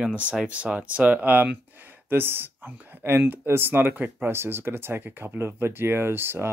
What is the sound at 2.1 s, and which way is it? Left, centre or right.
Speech, right.